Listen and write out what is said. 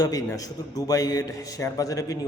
না, শুধু দুবাইয়ের শেয়ার বাজারে বিনিয়োগ।